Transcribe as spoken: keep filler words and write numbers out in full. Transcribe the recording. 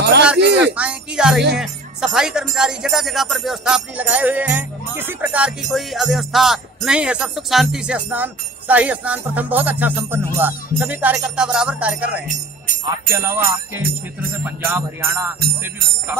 प्रकार की व्यवस्थाएं की जा रही हैं। सफाई कर्मचारी जगह जगह पर व्यवस्था अपनी लगाए हुए हैं, किसी प्रकार की कोई अव्यवस्था नहीं है। सब सुख शांति से स्नान, शाही स्नान प्रथम बहुत अच्छा संपन्न हुआ। सभी कार्यकर्ता बराबर कार्य कर रहे हैं। आपके अलावा आपके क्षेत्र से पंजाब, हरियाणा से भी।